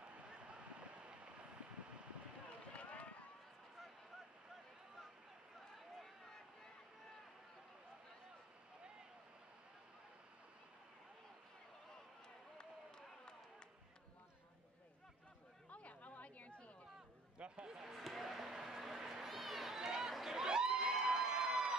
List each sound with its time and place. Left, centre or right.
0.0 s vehicle: right
2.8 s run: left
15.7 s chatter: left
17.4 s a sound: right
17.7 s basketball bounce: centre
18.0 s a sound: centre
20.4 s crowd: centre